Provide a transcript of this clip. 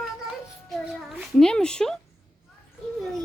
Neymiş şu?